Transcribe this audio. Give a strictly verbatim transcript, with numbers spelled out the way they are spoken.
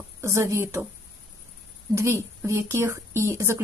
Завіту, дві, в яких і заключ.